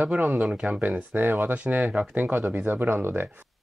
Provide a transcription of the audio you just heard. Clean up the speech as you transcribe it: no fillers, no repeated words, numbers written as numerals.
ブランドのキャンペーンですね。私ね、楽天カードビザブランドで。